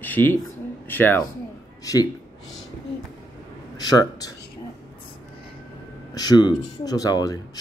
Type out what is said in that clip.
Sheep, shell, sheep, shirt, shoe，縮手我先。